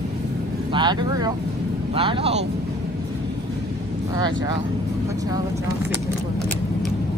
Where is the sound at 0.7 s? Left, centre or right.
Centre.